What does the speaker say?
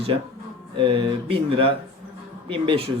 1000 lira, 1500.